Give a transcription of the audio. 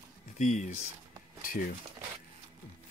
These two.